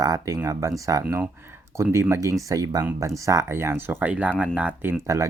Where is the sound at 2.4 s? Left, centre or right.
Right.